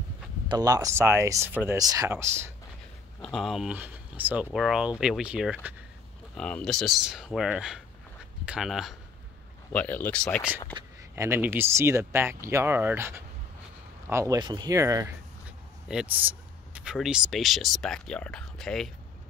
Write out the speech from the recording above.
The lot size for this house. So we're all the way over here. This is where kind of what it looks like. And then if you see the backyard all the way from here, it's pretty spacious backyard, okay?